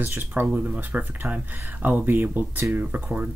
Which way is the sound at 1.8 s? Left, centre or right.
Right.